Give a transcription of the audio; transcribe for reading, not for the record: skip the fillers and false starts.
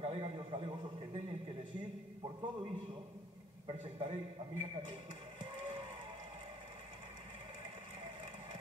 Galegas e os galegos os que teñen que elexir. Por todo iso, presentarei a miña candidatura.